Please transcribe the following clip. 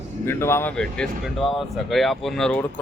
पिंटू मामा भेटलेस. पिंटू मामा सकाळी आपण रोड.